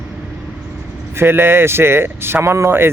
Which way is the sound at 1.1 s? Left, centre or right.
Right.